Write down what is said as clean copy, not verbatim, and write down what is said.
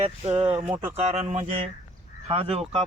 त्यात मोठं कारण म्हणजे हा जो.